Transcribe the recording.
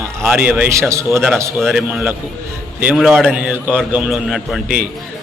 ఆర్య వైశ్య సోదర సోదరిమణులకు వేములవాడ నియోజకవర్గంలో ఉన్నటువంటి